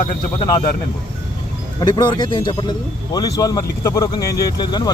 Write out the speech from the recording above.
సహకరించకపోతే నా దారి నేను పోతాను. అంటే ఇప్పటివరకు అయితే ఏం చెప్పట్లేదు. పోలీసు వాళ్ళు మరి లిఖితపూర్వకంగా ఏం చేయట్లేదు, కానీ.